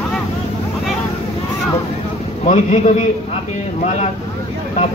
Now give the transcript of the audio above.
मोहित जी को भी आप ये माला।